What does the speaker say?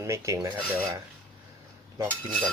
ไม่เก่งนะครับแต่ว่า ลองกินก่อน